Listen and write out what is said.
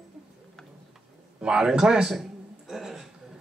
Modern classic.